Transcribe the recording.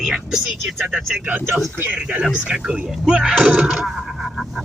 Jak przyjdzie co do czego, to w pierdol wskakuje.